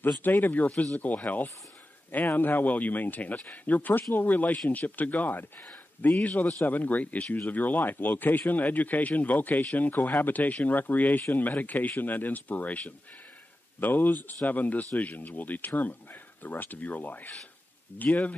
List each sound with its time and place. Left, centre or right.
0.2 s a man's voice: left
6.0 s a man's voice: centre